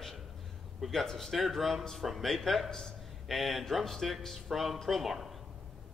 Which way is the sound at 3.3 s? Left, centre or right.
Centre.